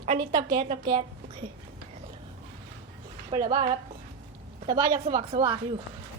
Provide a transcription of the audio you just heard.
อันนี้เตาแก๊สเตาแก๊สโอเค ไปเลยบ้านครับ แต่บ้านยังสว่างสว่างอยู่